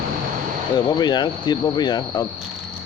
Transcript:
เออบ่เป็นหยังทิศบ่เป็นหยังเอา